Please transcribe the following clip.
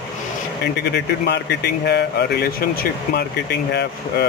integrated marketing है, relationship marketing है,